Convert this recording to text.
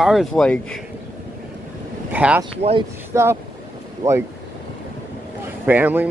Far as like past life stuff, like family.